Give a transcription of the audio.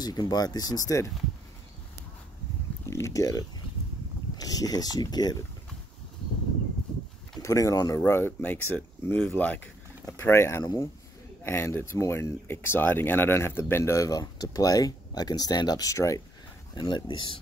You can buy this instead. You get it. Yes, you get it. Putting it on a rope makes it move like a prey animal, and it's more exciting, and I don't have to bend over to play. I can stand up straight and let this.